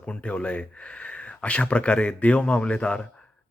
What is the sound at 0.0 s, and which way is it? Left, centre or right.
Speech, left.